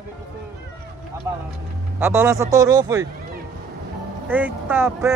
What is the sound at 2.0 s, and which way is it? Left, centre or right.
Speech, centre.